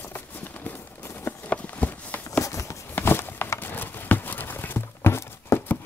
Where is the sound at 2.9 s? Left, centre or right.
Left.